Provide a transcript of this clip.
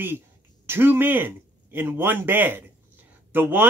Two men in one bed. The one